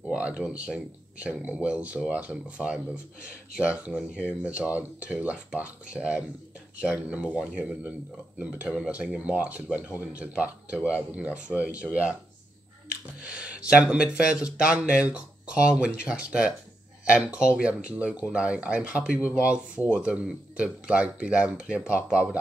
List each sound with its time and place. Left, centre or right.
0.1 s a sound: centre
0.5 s speech: right
4.1 s speech: left
4.6 s speech: right